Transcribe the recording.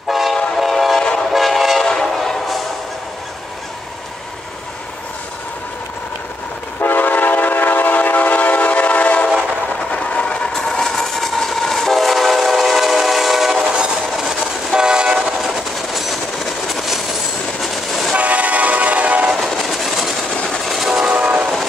(no speech)